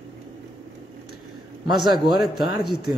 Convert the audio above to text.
Mas agora é tarde.